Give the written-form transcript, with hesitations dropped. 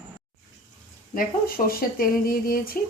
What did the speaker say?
দেখো সর্ষের তেল দিয়ে দিয়েছি।